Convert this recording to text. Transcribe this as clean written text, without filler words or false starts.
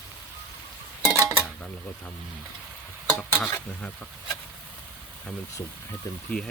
จากนั้นเราก็ทำ สักพักนะฮะสัก ให้มันสุกให้เต็มที่